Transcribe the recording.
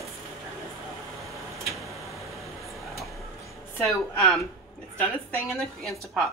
So it's done its thing in the Instant Pot.